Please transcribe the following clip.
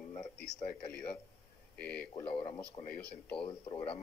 Un artista de calidad. Colaboramos con ellos en todo el programa.